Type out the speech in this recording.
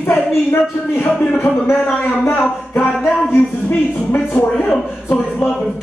Fed me, nurtured me, helped me to become the man I am now. God now uses me to mentor him so his love of